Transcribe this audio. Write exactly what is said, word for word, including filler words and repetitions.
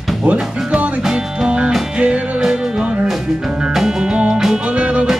Well, if you're gonna get gone, get a little goner. If you're gonna move along, move a little bit.